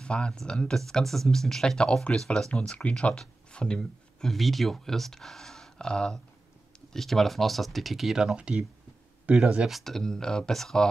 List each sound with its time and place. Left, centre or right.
0.0 s speech: centre
8.4 s speech: centre
9.8 s speech: centre